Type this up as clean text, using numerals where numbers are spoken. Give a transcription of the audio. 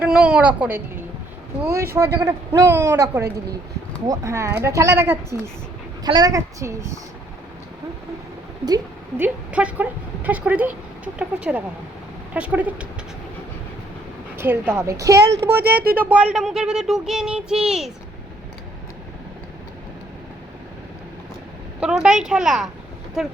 নোংরা করে দিলি তুই, সহ্য করে নোংরা করে দিলি। ও হ্যাঁ, এটা খেলা দেখাচ্ছিস, খেলা দেখাচ্ছিস। দি দি, ঠাস করে, ঠাস করে দি। চোখটা করছে দেখা, ঠাস করে দি। খেলতে হবে, খেলবো যে, তুই তো বলটা মুখের ভেতর ঢুকিয়ে নিয়েছিস। তোর ওটাই খেলা তোর।